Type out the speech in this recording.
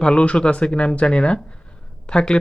ভালো ওষুধ আছে কিনা আমি জানি না, থাকলে।